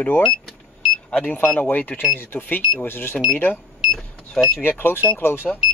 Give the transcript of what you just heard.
Door. I didn't find a way to change it to feet. It was just a meter. So as you get closer and closer,